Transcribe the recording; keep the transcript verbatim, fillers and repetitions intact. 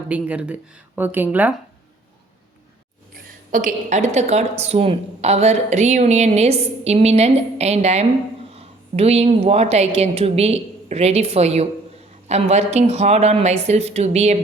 அப்படிங்கிறது. ஓகேங்களா? Okay, அடுத்த card soon. Our reunion is imminent and I am doing what I can to be ready for you. I am working hard on myself to be a.